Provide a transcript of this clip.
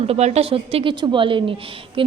উল্টোপাল্টা সত্যি কিছু বলেনি। কিন্তু।